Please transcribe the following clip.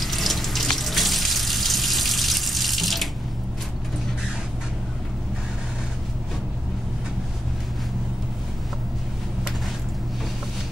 (no speech)